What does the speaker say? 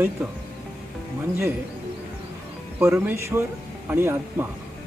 द्वैत म्हणजे परमेश्वर आणि आत्मा.